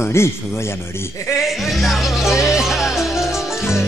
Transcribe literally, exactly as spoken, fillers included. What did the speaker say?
Morir, voy a morir.